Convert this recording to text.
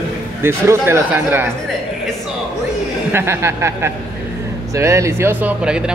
Disfrútelo, Sandra. Eso, uy. Se ve delicioso. Por aquí tenemos.